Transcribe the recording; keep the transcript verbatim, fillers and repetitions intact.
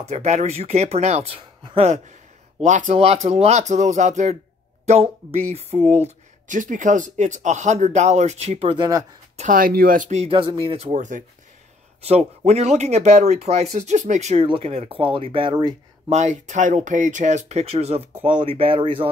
There, batteries you can't pronounce. Lots and lots and lots of those out there. Don't be fooled. Just because it's a hundred dollars cheaper than a Time U S B doesn't mean it's worth it. So when you're looking at battery prices, just make sure you're looking at a quality battery. My title page has pictures of quality batteries on.